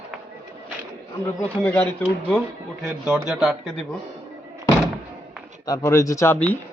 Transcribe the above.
আমরা প্রথমে গাড়িতে উঠবো, উঠে দরজাটা আটকে দিব। তারপরে এই যে চাবি।